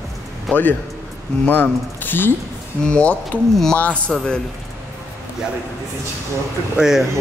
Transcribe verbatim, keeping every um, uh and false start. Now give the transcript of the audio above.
Olha, mano, que moto massa, velho. E ela oitenta e sete conto. É,